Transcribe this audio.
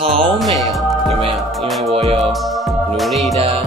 好美哦，有没有？因为我有努力的。